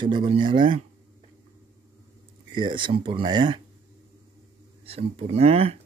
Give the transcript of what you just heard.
Sudah bernyala. Ya, sempurna ya. Sempurna.